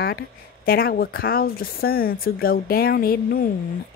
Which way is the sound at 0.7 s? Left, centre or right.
Left.